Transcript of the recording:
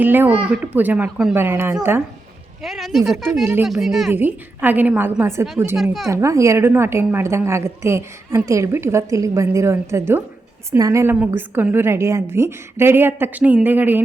ಇಲ್ಲೇ ಹೋಗ್ಬಿಟ್ಟು ಪೂಜೆ ಮಾಡ್ಕೊಂಡು ಬರೋಣ ಅಂತ ಇವತ್ತು ಇಲ್ಲಿಗೆ ಬಂದಿದ್ದೀವಿ. ಹಾಗೆಯೇ ಮಾಘ ಮಾಸದ ಪೂಜೆನೂ ಇತ್ತಲ್ವ, ಎರಡನ್ನೂ ಅಟೆಂಡ್ ಮಾಡ್ದಂಗೆ ಆಗುತ್ತೆ ಅಂತ ಹೇಳ್ಬಿಟ್ಟು ಇವತ್ತು ಇಲ್ಲಿಗೆ ಬಂದಿರೋವಂಥದ್ದು. ಸ್ನಾನ ಎಲ್ಲ ಮುಗಿಸ್ಕೊಂಡು ರೆಡಿ ಆದ್ವಿ. ರೆಡಿ ಆದ ತಕ್ಷಣ ಹಿಂದೆಗಡೆ ಏನು.